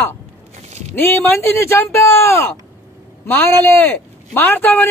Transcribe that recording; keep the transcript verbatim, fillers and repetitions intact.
నీ మందిని చంపా, మారలే, మారతామని.